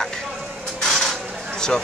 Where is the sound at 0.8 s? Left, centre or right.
Centre.